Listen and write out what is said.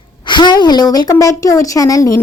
Hi hello, welcome back to our channel. నేను